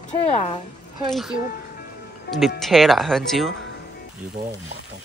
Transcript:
車啊，香蕉。 Nutella 香蕉。如果我唔。